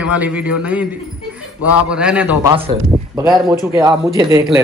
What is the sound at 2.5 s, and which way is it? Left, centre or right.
A man's voice, right.